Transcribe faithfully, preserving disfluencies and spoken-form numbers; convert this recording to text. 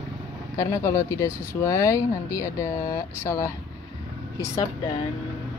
Karena kalau tidak sesuai nanti ada salah hisap dan.